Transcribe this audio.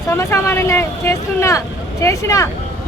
సమసమానం చేసిన.